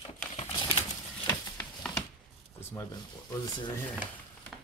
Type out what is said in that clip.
This might have been, what does it say right here?